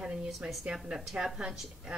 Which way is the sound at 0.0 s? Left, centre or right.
Centre.